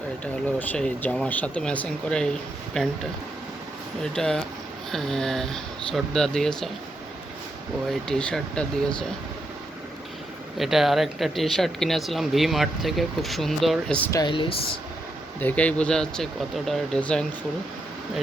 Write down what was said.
এটা হলো সেই জামার সাথে ম্যাচিং করে এই প্যান্টটা। এটা সর্দা দিয়েছে, ও এই টি শার্টটা দিয়েছে। এটা আরেকটা টি শার্ট কিনেছিলাম ভি মার্ট থেকে, খুব সুন্দর স্টাইলিশ, দেখেই বোঝা যাচ্ছে কতটা ডিজাইনফুল।